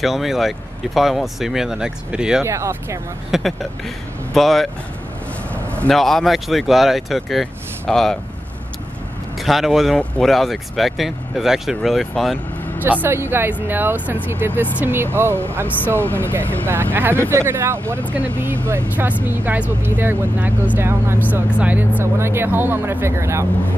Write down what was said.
Kill me, like, you probably won't see me in the next video. Yeah, off camera. But no, I'm actually glad I took her. Kind of wasn't what I was expecting. It was actually really fun. Just so you guys know, since he did this to me, oh, I'm so gonna get him back. I haven't figured it out what it's gonna be, but trust me, you guys will be there when that goes down. I'm so excited. So when I get home, I'm gonna figure it out.